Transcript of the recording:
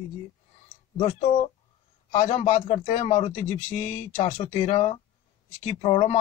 कीजिए। दोस्तों, आज हम बात करते हैं मारुति जिप्सी 413। इसकी प्रॉब्लम।